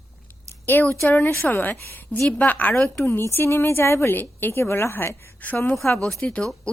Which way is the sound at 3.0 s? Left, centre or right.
Left.